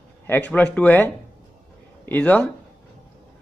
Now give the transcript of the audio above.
X plus 2 है is a.